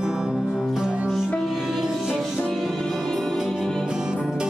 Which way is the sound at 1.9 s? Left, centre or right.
Centre.